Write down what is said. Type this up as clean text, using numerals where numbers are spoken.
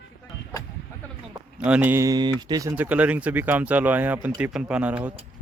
आणि स्टेशनचं कलरिंगचं बी काम चालू आहे, आपण ते पण पाहणार आहोत.